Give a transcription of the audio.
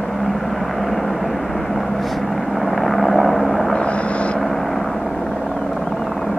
(no speech)